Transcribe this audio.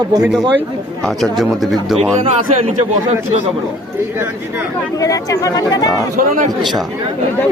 তিনি আচার্যের মধ্যে বিদ্যমান। তার ইচ্ছা।